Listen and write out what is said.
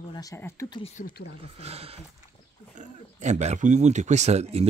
Cioè, è tutto ristrutturato questa cosa qui. Eh beh, alcuni punti questa invece.